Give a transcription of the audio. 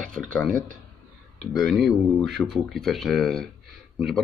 في ال canette. تبعوني وشوفوا كيفاش نجبر.